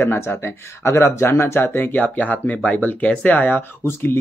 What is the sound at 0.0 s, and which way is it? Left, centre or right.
Speech, left.